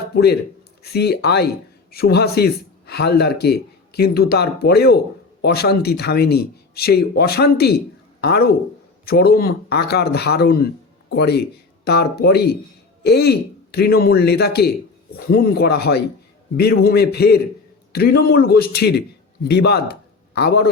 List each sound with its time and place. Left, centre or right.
0.8 s a man's voice: left